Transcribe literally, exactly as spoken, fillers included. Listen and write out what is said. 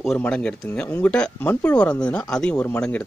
ஒரு மடங்கு எடுத்துங்க. உங்கள்கிட்ட மண்புழு உரம் இருந்ததுன்னா அதையும் ஒரு மடங்கு எடுத்து.